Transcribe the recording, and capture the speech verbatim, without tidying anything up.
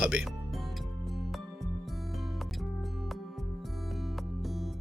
হবে।